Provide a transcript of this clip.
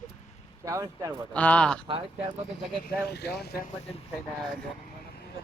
7 star hotel. હા. 5 સ્ટારમાં તો જગત જાય, હું 7 સ્ટારમાં જઈને ખાઈને આવ્યો છું. અને મને પૂછે.